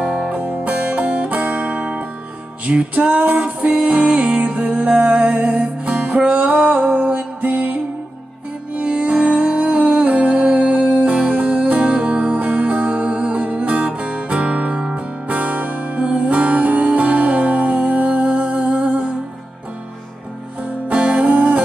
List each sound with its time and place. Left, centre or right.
0.0 s music: right
0.3 s music: right
4.8 s music: right
8.8 s music: right
20.9 s music: right